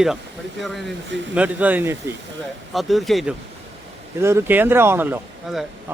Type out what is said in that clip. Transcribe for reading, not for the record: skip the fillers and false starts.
Mediterranean Sea. Mediterranean Sea. തീർച്ചയായിട്ടും ഇതൊരു കേന്ദ്രമാണല്ലോ. അതെ.